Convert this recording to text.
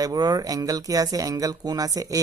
এইবোৰৰ এংগল কি আছে? এংগল কোণ আছে।